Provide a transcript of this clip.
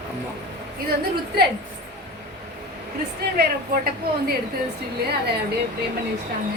ஆமாம். இது வந்து ருத்ரன் கிறிஸ்டியன் வேற போட்டப்போ வந்து எடுத்தது ஸ்டில்லு, அதை அப்படியே ஃப்ரேம் பண்ணி வச்சுட்டாங்க.